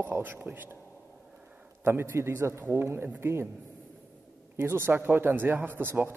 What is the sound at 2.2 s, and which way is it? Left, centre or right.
Speech, right.